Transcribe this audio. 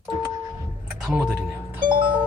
Top 모델이네요. Top.